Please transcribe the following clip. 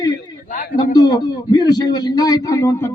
ನಮ್ದು ವೀರಶೈವ ಲಿಂಗಾಯತ ಅನ್ನುವಂಥದ್ದು.